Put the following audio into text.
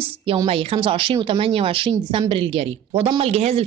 يومي 25 و 28 ديسمبر الجاري. وضم الجهاز.